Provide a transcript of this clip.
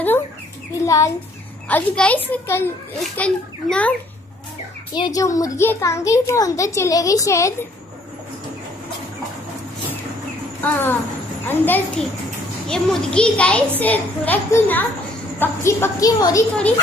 फिलहाल। आज गाइस कल ना ये जो मुर्गी कहाँ गई, वो अंदर चले गई शायद। हाँ अंदर थी ये मुर्गी गाइस, थोड़ा सा ना पक्की पक्की हो रही थोड़ी।